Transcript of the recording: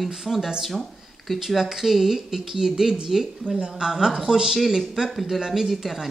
Une fondation que tu as créée et qui est dédiée à rapprocher les peuples de la Méditerranée.